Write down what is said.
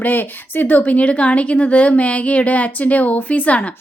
നമ്മുടെ സിദ്ധു പിന്നീട് കാണിക്കുന്നത് മേഘയുടെ അച്ഛന്റെ ഓഫീസാണ്.